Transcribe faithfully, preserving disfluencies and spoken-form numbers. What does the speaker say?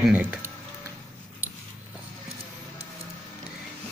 Neck.